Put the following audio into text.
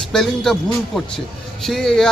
স্পেলিংটা ভুল করছে, সে।